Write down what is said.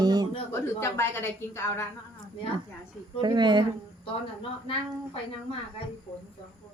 บ่ถืกจักใบก็ได้กินก็เอาละเนาะ เนี่ย ยาสิ รถ ใช่ไหม ตอนนั้นเนาะ นั่งไปนั่งมากับอีฝนสองคน